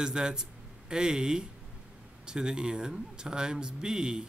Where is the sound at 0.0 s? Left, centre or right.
Centre.